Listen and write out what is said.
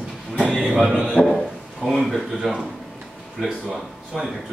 우리 말로는 검은 백조죠. Black swan. Swan이 백조.